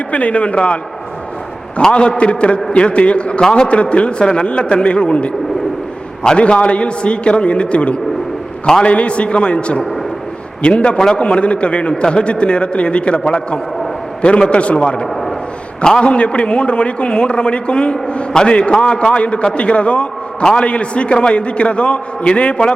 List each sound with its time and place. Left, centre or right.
0.1 s a man's voice: left
1.9 s a man's voice: left
15.1 s a sound: centre
15.8 s a man's voice: left
20.4 s a man's voice: centre
20.7 s a man's voice: left